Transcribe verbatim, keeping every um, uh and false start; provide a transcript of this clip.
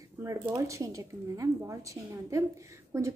நம்மளோட பால் செயின் இருக்குங்க. பால் செயினை வந்து கொஞ்சம்.